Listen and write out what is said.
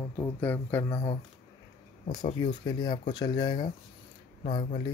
दूध गर्म करना हो, वो सब यूज़ के लिए आपको चल जाएगा नॉर्मली।